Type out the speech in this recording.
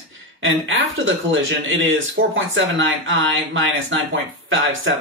And after the collision, it is 4.79 I minus 9.57.